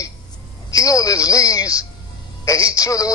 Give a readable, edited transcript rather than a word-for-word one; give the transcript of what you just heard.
He on his knees and he turned.